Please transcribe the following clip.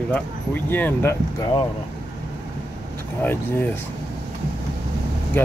Ugenda gahoro. Twagiye.